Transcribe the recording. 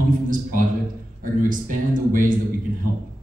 From this project are going to expand the ways that we can help.